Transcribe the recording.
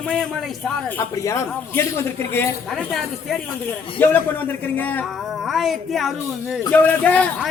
இமயமலை சாரல். அப்படியா? எதுக்கு வந்திருக்கிறீங்க? கரண்ட் ஆபீஸ் தேடி வந்துக்கிறேன். எவ்வளவு கொண்டு வந்திருக்கிறீங்க? 1060. எவ்வளவு?